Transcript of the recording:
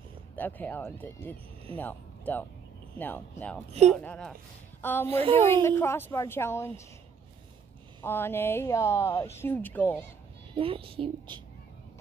Okay, I'll end it. No, don't. No, no, no, no, no. We're doing the crossbar challenge on a huge goal. Not huge.